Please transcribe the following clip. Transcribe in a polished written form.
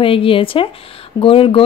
হয়ে গিয়েছে। গরুর।